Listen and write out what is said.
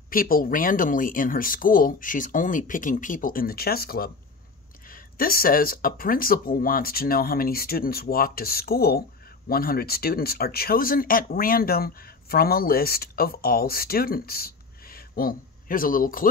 people randomly in her school. She's only picking people in the chess club. This says a principal wants to know how many students walk to school. 100 students are chosen at random from a list of all students. Well, here's a little clue.